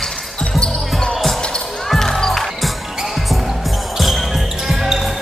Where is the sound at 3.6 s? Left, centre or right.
Centre.